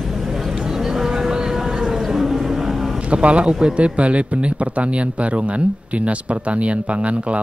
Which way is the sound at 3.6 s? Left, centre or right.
Right.